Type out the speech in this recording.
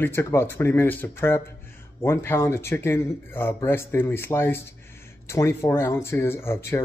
It took about 20 minutes to prep. 1 pound of chicken breast thinly sliced, 24 ounces of cherry.